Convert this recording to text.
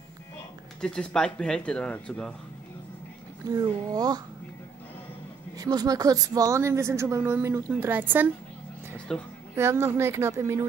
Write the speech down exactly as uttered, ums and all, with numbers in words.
Das, das Spike behält er dann halt sogar. Ja. Ich muss mal kurz warnen, wir sind schon bei neun Minuten dreizehn. Was doch? Wir haben noch eine knappe Minute.